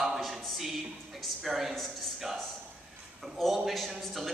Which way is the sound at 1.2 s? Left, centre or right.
Centre.